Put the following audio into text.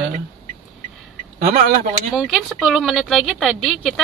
Lama lah pokoknya. Mungkin 10 menit lagi tadi kita